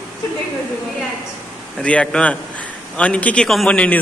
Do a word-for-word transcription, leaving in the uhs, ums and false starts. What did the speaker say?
रियाक्टमा। अनि के के कम्पोनेन्ट?